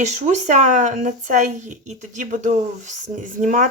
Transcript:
Рішуся на цей і тоді буду знімати.